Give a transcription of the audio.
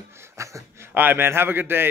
All right, man. Have a good day.